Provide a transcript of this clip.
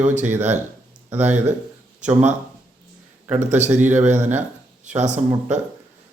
ചെയ്താൽ, അതായത് ചുമ, കടുത്ത ശരീരവേദന, ശ്വാസം മുട്ട്.